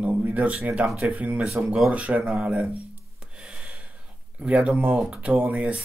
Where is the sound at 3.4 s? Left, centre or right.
Centre.